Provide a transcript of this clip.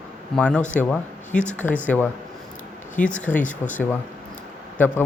मानवसेवा हीच खरी सेवा, हीच खरी ईश्वरसेवा. त्याप्रमाणे.